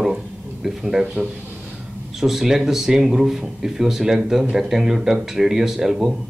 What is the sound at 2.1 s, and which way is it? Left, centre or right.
Speech, centre.